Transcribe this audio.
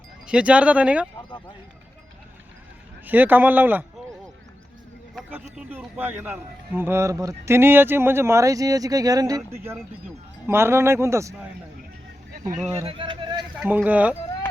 हे चार दात आहे नाही का? हे कामाला लावला? पक्का जुतून देऊ, रुपया घेणार नाही. बरं बरं तिन्ही याची म्हणजे मारायची याची काही गॅरंटी? गॅरंटी, देऊ. मारणार नाही कोणताच? नाही. बरं, मग.